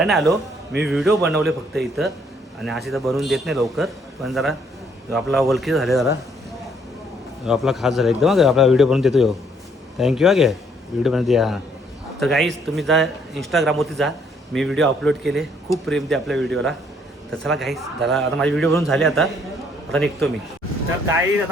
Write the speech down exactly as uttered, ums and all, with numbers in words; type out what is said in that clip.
नाही आलो मी, व्हिडिओ बनवले फक्त इथं आणि असे तर बनवून देत नाही लवकर, पण जरा आपला वलकी झाले, जरा आपला खास झाला एकदम हा, आपला व्हिडिओ बनवून देतो. हो, thank you. हा, घे व्हिडिओ बनवून द्या. तर गाईस, तुम्ही जा इंस्टाग्रामवरती जा, मी व्हिडिओ अपलोड केले, खूप प्रेम द्या आपल्या व्हिडिओला. तर चला गाईस, जरा आता माझे व्हिडिओ बनवून झाले, आता आता निघतो मी. तर काही आता.